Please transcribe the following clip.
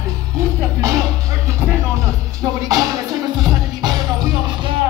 Who's stepping up? Earth depend on us. Nobody coming to save us, society better know we all got.